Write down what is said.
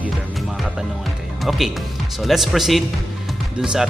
May mga katanungan kayo. Okay, so let's proceed dun sa